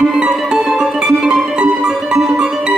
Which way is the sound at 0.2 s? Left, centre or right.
Right.